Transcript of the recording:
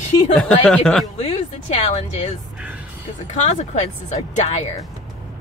You don't like if you lose the challenges, because the consequences are dire.